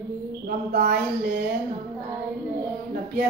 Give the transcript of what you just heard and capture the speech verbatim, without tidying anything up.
Gam tai len. Na pian.